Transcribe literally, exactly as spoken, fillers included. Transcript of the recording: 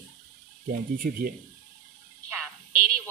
点击去皮。 Cap.